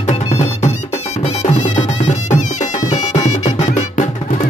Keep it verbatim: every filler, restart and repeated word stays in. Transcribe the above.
(no speech)